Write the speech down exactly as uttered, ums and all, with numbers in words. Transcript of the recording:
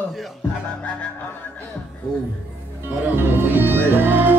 Ooh, hold on before you play it.